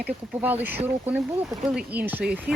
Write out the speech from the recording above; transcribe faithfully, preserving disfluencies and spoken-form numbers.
Яке купували щороку, не було, купили іншої фірми.